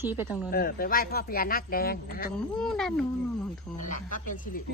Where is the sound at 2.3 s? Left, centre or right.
Centre.